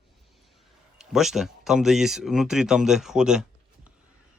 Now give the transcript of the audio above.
Бачите, там, де є внутри, там, де ходить.